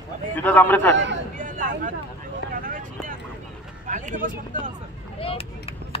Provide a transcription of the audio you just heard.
Vinod Amritkar.